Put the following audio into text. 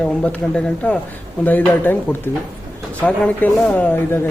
9 ಗಂಟೆ ಗಂಟ ಒಂದು 5-6 ಟೈಮ್ ಕೊಡ್ತೀವಿ. ಸಾಕಾಣಿಕೆ ಎಲ್ಲ ಇದಾಗ.